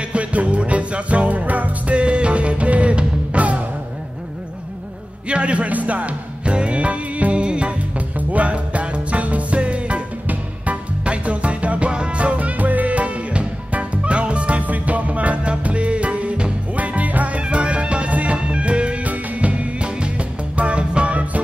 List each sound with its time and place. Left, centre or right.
0.1 s music: right
5.3 s music: right
16.7 s music: right
17.4 s music: right